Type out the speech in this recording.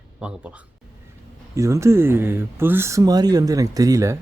வாங்க போகலாம். இது வந்து புதுசு மாதிரி வந்து எனக்கு தெரியல.